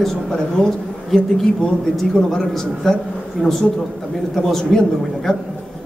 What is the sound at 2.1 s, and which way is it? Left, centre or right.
Speech, centre.